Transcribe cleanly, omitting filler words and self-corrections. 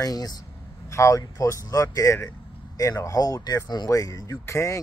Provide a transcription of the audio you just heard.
How you supposed to look at it in a whole different way. You can.